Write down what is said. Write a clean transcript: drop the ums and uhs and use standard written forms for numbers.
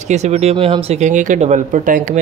की इस वीडियो में हम सीखेंगे कि डेवलपर टैंक में।